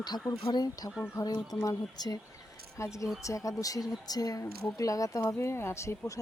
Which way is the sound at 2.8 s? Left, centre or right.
Left.